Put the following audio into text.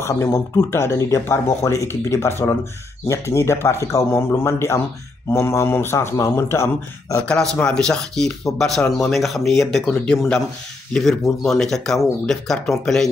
Xam ne moom tout le temps dañuy départ. Boo xoolee équipe bi di Barcelone, ñett ñiy départ ci kaw moom lu man di am moom changement mënta am. Classement bi sax ci Barcelone moom nga xam ne yebbe ko na démb ndam, Liverpool moo ne ca kaw def carton plein.